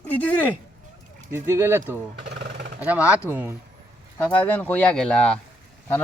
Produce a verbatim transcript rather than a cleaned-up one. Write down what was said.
দিদি রে। দিতে গেলে তো। আচ্ছা মা থুন চাচা যেন কইয়া গেলা।